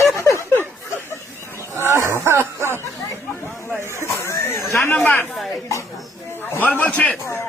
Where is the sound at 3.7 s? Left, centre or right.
Right.